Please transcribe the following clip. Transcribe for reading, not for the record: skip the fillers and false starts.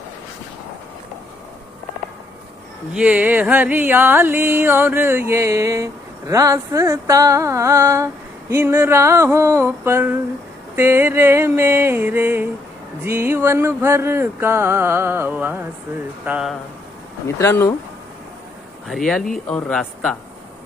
ये हरियाली और ये रास्ता, इन राहों पर तेरे मेरे जीवन भर का वास्ता. मित्रांनो, हरियाली और रास्ता.